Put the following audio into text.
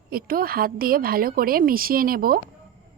একটু হাত দিয়ে ভালো করে মিশিয়ে নেব।